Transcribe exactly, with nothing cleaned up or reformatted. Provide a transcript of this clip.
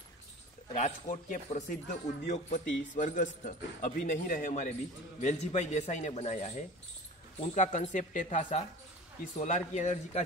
राजकोट के प्रसिद्ध उद्योगपति स्वर्गस्थ, अभी नहीं रहे हमारे बीच, वेलजी भाई देसाई ने बनाया है। उनका कंसेप्ट ये था सा कि सोलार की एनर्जी का।